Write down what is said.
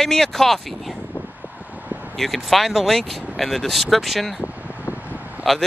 Me a Coffee. You can find the link in the description of